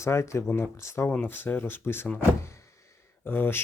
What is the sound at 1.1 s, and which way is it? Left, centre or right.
Speech, left.